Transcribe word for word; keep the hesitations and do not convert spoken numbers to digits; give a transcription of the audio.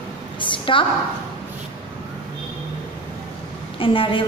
Stop. And now.